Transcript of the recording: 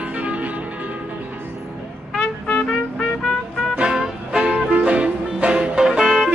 (no speech)